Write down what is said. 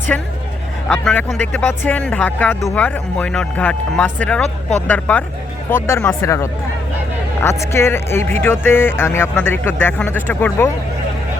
পাচ্ছেন। আপনারা এখন দেখতে পাচ্ছেন ঢাকা দোহার মৈনটঘাট মাছের আড়ত, পদ্মার পার, পদ্মার মাছের আড়ত। আজকের এই ভিডিওতে আমি আপনাদের একটু দেখানোর চেষ্টা করব।